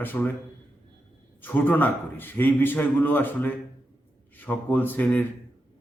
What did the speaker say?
আসলে ছোট না করি, সেই বিষয়গুলো আসলে সকল শ্রেণীর।